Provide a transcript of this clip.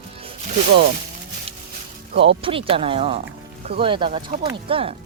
그거 그 어플 있잖아요. 그거에다가 쳐보니까.